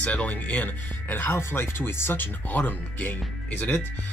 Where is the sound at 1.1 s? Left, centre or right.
Left.